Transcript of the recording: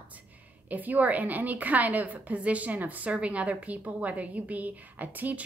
If you are in any kind of position of serving other people, whether you be a teacher,